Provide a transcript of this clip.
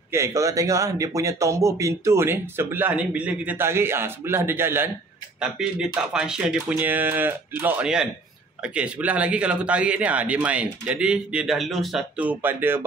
Okey, korang tengok ah, dia punya tombol pintu ni sebelah ni bila kita tarik ah, sebelah dia jalan, tapi dia tak function dia punya lock ni kan. Okey, sebelah lagi kalau aku tarik ni ah, dia main. Jadi dia dah loose satu pada.